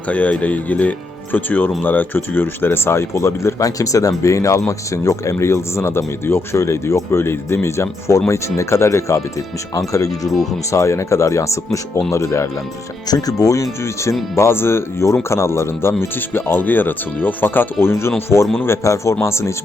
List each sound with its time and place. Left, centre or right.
0.1 s speech: left
9.7 s speech: left
10.2 s speech: centre
10.7 s speech: left
13.1 s speech: left
13.4 s speech: left